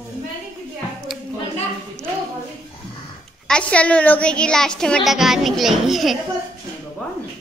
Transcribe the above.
अच्छा लोगों की लास्ट में डकार निकलेगी।